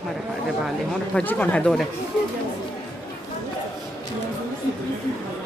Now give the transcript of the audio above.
ما رح أقرب عليهم، رح فرجيكم هدول.